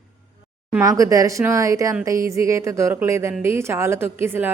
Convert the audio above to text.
మాకు దర్శనం అయితే అంత ఈజీగా అయితే దొరకలేదండి. చాలా తొక్కిసలా.